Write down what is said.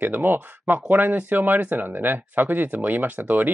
けども、まあ、ここら辺の必要マイル数なんでね、昨日も言いました通り、